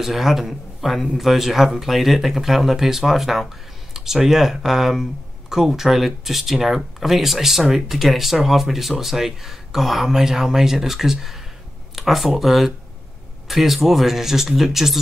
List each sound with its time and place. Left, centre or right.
0.0 s a man's voice: centre